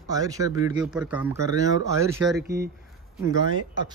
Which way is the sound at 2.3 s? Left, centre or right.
Right.